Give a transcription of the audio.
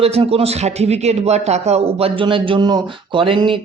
করেছেন কোনো সার্টিফিকেট বা টাকা উপার্জনের জন্য করেননি।